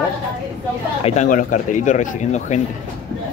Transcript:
Ahí están con los cartelitos recibiendo gente.